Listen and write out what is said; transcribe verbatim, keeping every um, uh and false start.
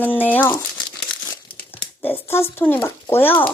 맞네요. 네, 스타스톤이 맞고요.